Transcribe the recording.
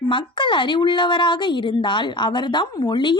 மக்கள் அறிவுள்ளவராக இருந்தால் அவர்தம் மொழியும்.